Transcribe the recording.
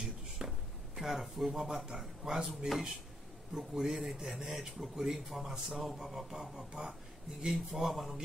Cara, foi uma batalha. Quase um mês, procurei na internet, procurei informação, papapá, papá, ninguém informa, ninguém.